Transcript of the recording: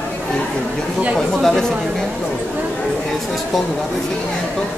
Yo digo, podemos darle seguimiento, es todo, darle seguimiento.